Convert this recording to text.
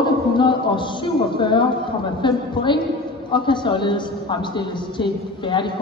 847,5 point og kan således fremstilles til færdig.